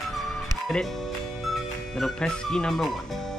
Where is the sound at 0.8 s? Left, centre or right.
Centre.